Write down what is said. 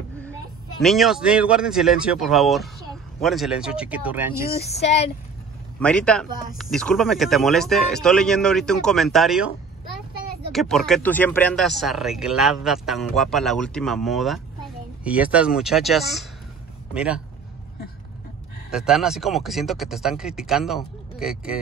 Niños, niños, guarden silencio, por favor. Guarden silencio, chiquitos ranches. You said Mayrita, discúlpame que te moleste. Estoy leyendo ahorita un comentario que por qué tú siempre andas arreglada, tan guapa, la última moda. Y estas muchachas, mira, te están así como que siento que te están criticando. Que.